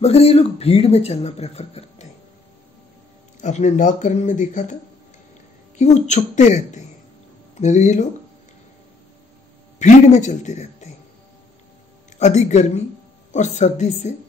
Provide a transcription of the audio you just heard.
मगर ये लोग भीड़ में चलना प्रेफर करते हैं। आपने नागकर्ण में देखा था कि वो छुपते रहते हैं, मगर ये लोग भीड़ में चलते रहते हैं। अधिक गर्मी और सर्दी से।